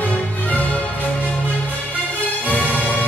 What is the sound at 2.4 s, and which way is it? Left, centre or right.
Music, left.